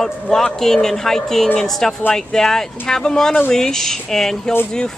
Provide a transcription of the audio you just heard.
Walking and hiking and stuff like that, have him on a leash and he'll do